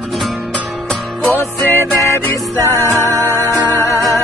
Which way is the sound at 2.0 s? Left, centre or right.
Left.